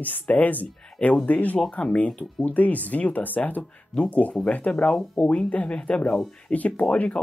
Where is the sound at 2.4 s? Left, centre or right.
Left.